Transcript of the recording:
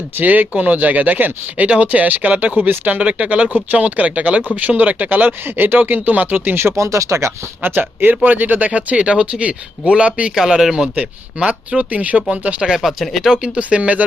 যে কোনো জায়গায়। দেখেন এটা হচ্ছে অ্যাশ কালারটা, খুব স্ট্যান্ডার্ড একটা কালার, খুব চমৎকার একটা কালার, খুব সুন্দর একটা কালার। এটাও কিন্তু মাত্র 350 টাকা। আচ্ছা, এরপরে যেটা দেখাচ্ছি এটা হচ্ছে কি গোলাপি কালারের মধ্যে, মাত্র 350 টাকায় পাচ্ছেন। এটাও কিন্তু সেম মেজার।